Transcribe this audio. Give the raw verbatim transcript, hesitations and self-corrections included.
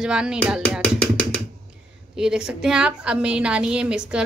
अजवाइन नहीं डाल रहे आज। ये देख सकते हैं आप, अब मेरी नानी ये मिक्स कर।